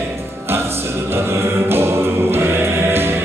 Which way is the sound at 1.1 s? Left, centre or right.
Right.